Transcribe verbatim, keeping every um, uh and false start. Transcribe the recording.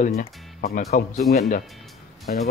Lên nhé, hoặc là không, giữ nguyên được. Đấy, nó.